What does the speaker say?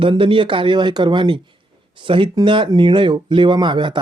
દંડનીય કાર્યવાહી કરવાની સહિતના નિર્ણયો લેવામાં આવ્યા હતા.